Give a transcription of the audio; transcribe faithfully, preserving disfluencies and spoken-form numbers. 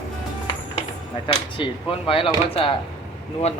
หลังจากฉีดพ่นไว้เราก็จะนวด